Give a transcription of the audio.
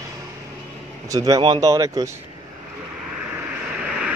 Aja duwek montore, Gus.